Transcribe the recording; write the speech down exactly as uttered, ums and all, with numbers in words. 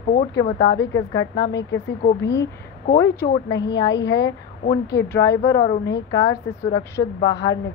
Report के मुताबिक इस घटना में किसी को भी कोई चोट नहीं आई है। उनके ड्राइवर और उन्हें कार से सुरक्षित बाहर निकाल।